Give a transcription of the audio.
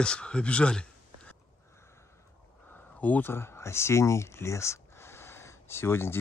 Побежали. Утро, осенний лес. Сегодня